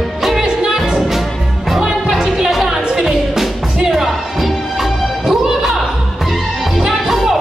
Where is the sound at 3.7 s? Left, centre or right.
Centre.